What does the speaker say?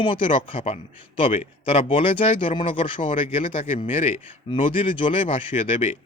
মতে রক্ষা পান। তবে তারা বলে যায়, ধর্মনগর শহরে গেলে তাকে মেরে নদীর জলে ভাসিয়ে দেবে।